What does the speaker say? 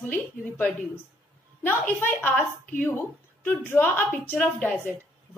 Reproduce. Now if I ask you to draw a picture of desert,